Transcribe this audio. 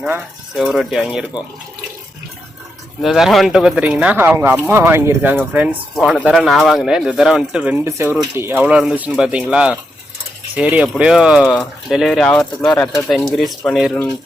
செவரொட்டி வாங்கியிருக்கோம். இந்த தடவை வந்துட்டு பார்த்தீங்கன்னா அவங்க அம்மா வாங்கியிருக்காங்க ஃப்ரெண்ட்ஸ். போன தடவை நான் வாங்கினேன். இந்த தடவை வந்துட்டு 2 செவரொட்டி எவ்வளோ இருந்துச்சுன்னு பார்த்தீங்களா? சரி, எப்படியோ டெலிவரி ஆகிறதுக்குள்ளே ரத்தத்தை இன்க்ரீஸ் பண்ணிருன்னு.